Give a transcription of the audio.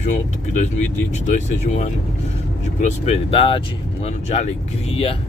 Junto, que 2022 seja um ano de prosperidade, um ano de alegria.